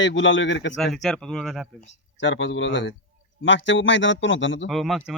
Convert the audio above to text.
गुलाल वगैरे कसं काय? झाले 4-5 गुलाल झाले आपल्या. 4-5 गुलाल झाले. मागच्या मैदानात पण होता ना तो? हो, मागच्या.